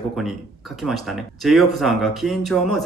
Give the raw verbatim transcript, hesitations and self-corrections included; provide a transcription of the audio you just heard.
ここに書きましたね。ジェイホープさんが緊張も。